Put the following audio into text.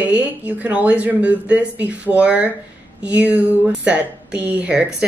You can always remove this before you set the hair extension.